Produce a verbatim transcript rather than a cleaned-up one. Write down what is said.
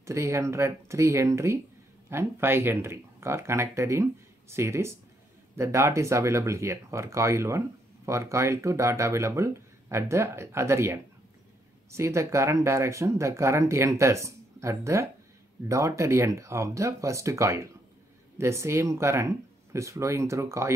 three hundred three Henry and five Henry are connected in series. The dot is available here for coil one, for coil two dot available at the other end. See the current direction, the current enters at the dotted end of the first coil. The same current is flowing through coil.